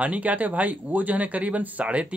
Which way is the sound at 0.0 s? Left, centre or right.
Right.